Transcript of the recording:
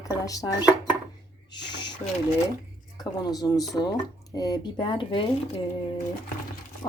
Arkadaşlar, şöyle kavanozumuzu biber ve